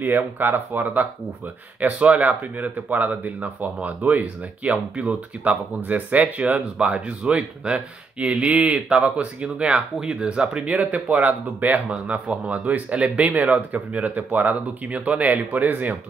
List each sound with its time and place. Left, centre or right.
0.0 s speech: right